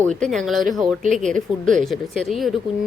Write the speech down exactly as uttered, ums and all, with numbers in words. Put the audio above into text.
പോയിട്ട് ഞങ്ങളൊരു ഹോട്ടലിൽ കയറി ഫുഡ് കഴിച്ചിട്ടു. ചെറിയൊരു കുഞ്ഞു.